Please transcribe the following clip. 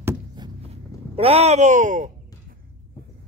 Bravo!